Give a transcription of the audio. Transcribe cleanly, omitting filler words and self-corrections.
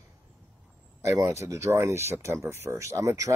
I wanted to, the drawing is September 1st. I'm going to try.